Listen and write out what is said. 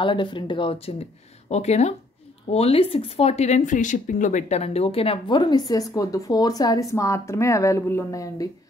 డిఫరెంట్గా వచ్చింది. ఓకేనా? ఓన్లీ 649 ఫ్రీ షిప్పింగ్లో పెట్టానండి. ఓకేనా? ఎవ్వరు మిస్ చేసుకోవద్దు. 4 శారీస్ మాత్రమే అవైలబుల్ ఉన్నాయండి.